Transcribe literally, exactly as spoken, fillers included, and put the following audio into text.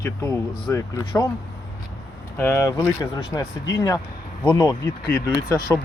Мультитул з ключом. Е, Велике зручне сидіння, воно відкидується, щоб